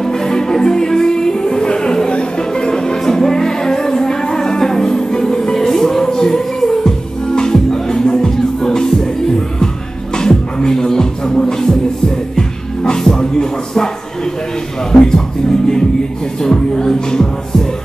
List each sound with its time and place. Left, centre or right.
0.0 s music: centre
10.1 s music: centre
14.9 s music: centre
16.3 s music: centre